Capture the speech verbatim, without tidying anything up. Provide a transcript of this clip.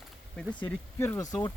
അപ്പോൾ ഇത് ശരിക്കും ഒരു റിസോർട്ട്.